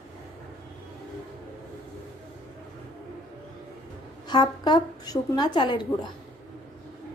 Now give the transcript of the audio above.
Half cup শুকনা চালের গুঁড়া।